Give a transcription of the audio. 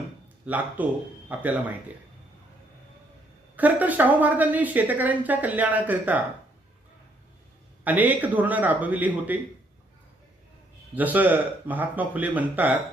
लागतो आपल्याला माहिती आहे. खरं तर शाहू महाराजांनी शेतकऱ्यांच्या कल्याणाकरिता अनेक धोरणं राबविली होती. जसं महात्मा फुले म्हणतात.